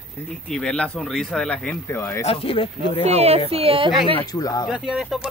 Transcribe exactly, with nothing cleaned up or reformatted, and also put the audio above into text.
Y, y ver la sonrisa de la gente, va, eso. Así ves, de oreja a oreja. Sí, así es. Eso es una chulada. Yo hacía de esto por